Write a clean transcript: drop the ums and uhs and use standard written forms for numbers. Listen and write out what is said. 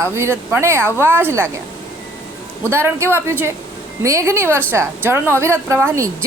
અવિરતપણે આવવા જ લાગ્યા. ઉદાહરણ કેવું આપ્યું છે? મેઘની વર્ષા, જળનો અવિરત પ્રવાહની.